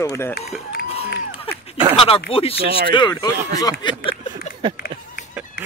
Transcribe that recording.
Over that. You got our voices too, don't you?